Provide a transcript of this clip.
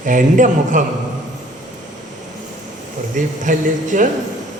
എന്റെ മുഖം പ്രതിഫലിച്ച്.